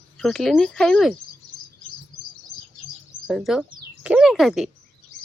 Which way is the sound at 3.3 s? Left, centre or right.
Centre.